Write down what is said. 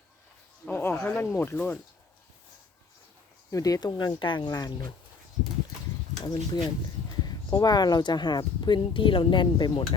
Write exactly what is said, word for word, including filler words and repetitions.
เอาออกให้มันหมดโลด อยู่เดตรงกลางๆลานนู่น เอาเพื่อนๆ เพราะว่าเราจะหาพื้นที่เราแน่นไปหมด.